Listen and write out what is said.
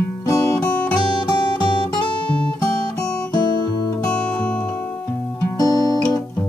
(no speech)